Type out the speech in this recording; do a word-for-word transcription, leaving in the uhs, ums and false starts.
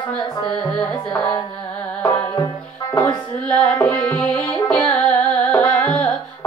O'zlariga.